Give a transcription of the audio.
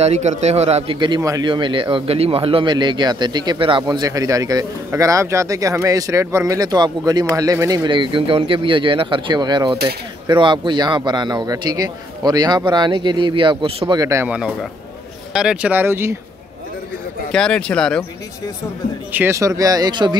खरीदारी करते हैं और आपकी गली मोहल्लों में लेके आते हैं, ठीक है। फिर आप उनसे ख़रीदारी करें। अगर आप चाहते हैं कि हमें इस रेट पर मिले तो आपको गली मोहल्ले में नहीं मिलेगी, क्योंकि उनके भी जो है ना ख़र्चे वगैरह होते हैं। फिर वो आपको यहाँ पर आना होगा, ठीक है। और यहाँ पर आने के लिए भी आपको सुबह के टाइम आना होगा। क्या रेट चला रहे हो जी? क्या रेट चला रहे हो? 600 रुपया, 120।